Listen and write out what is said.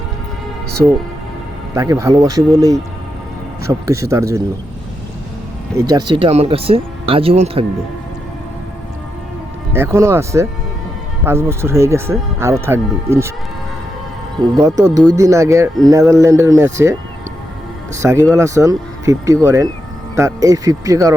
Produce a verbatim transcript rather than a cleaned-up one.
So তাকে ভালোবাসি বলেই সব কিছু তার জন্য। এই জার্সিটা আমার কাছে আজীবন থাকবে, এখনও আছে, পাঁচ বছর হয়ে গেছে, আরও থাকবে ইনশা। গত দুই দিন আগে নেদারল্যান্ডের ম্যাচে সাকিব আল হাসান ফিফটি করেন। তার এই ফিফটির কারণে।